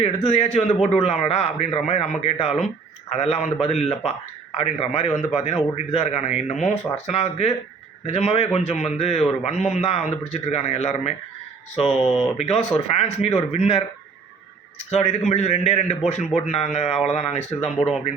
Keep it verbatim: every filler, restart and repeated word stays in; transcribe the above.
எடுத்ததையாச்சும் வந்து போட்டு விடலாம்லடா அப்படின்ற மாதிரி நம்ம கேட்டாலும் அதெல்லாம் வந்து பதில் இல்லைப்பா அப்படின்ற மாதிரி வந்து பார்த்தீங்கன்னா உருட்டிட்டு தான் இருக்கானுங்க இன்னமும். ஸோ அர்ச்சனாவுக்கு நிஜமாவே கொஞ்சம் வந்து ஒரு வன்மம் தான் வந்து பிடிச்சிட்டு இருக்கானுங்க எல்லாருமே. ஸோ because ஒரு ஃபேன்ஸ் மீட், ஒரு வின்னர். ஸோ அப்படி இருக்கும்பொழுது ரெண்டே ரெண்டு போர்ஷன் போட்டு நாங்கள் அவ்வளோதான், நாங்கள் இஷ்டத்துக்கு தான் போடுவோம் அப்படின்னு.